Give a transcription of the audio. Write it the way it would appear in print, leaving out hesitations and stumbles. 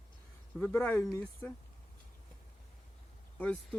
Вибираю місце. Ось тут.